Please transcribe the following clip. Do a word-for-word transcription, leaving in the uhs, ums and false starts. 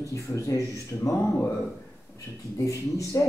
Qui faisait justement, euh, ce qui définissait.